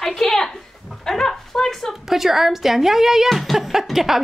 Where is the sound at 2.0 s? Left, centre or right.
Centre.